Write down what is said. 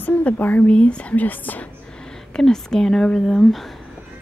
Some of the Barbies, I'm just gonna scan over them.